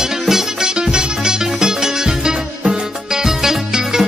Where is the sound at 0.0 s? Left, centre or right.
Centre.